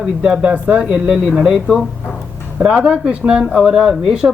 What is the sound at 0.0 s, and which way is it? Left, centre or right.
Speech, centre.